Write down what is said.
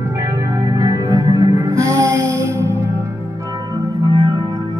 Hey.